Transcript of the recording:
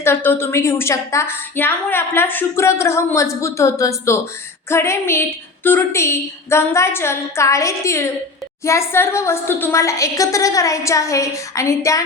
तर तो तुम्ही घेऊ शकता. यामुळे आपला शुक्र ग्रह मजबूत होत असतो. खडे मीठ, तुरटी, गंगाजल, काळे तीळ या सर्व वस्तू तुम्हाला एकत्र करायच्या आहे आणि त्या.